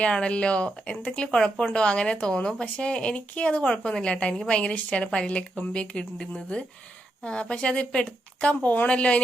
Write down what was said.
ആണല്ലോ, എന്തെങ്കിലും കുഴപ്പമുണ്ടോ അങ്ങനെ തോന്നും. പക്ഷേ എനിക്ക് അത് കുഴപ്പമൊന്നുമില്ല കേട്ടോ. എനിക്ക് ഭയങ്കര ഇഷ്ടമാണ് പല്ലിലൊക്കെ കമ്പിയൊക്കെ ഇടുന്നത്. പക്ഷെ അതിപ്പോൾ എടുക്കാൻ പോണല്ലോ.